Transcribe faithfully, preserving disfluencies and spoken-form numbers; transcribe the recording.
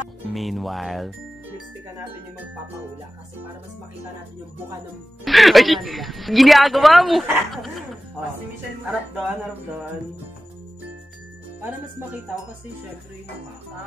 Meanwhile. Lipstickan natin yung magpapahula kasi para mas makita natin yung buka ng Ay, nila. Ginagawa mo! Oh, harap doon, harap doon. Para mas makita ko kasi syempre yung mukha ko.